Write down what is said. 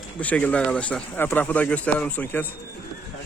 Bu şekilde arkadaşlar. Etrafı da gösterelim son kez.